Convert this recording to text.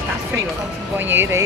Tá frio. Vamos no banheiro aí.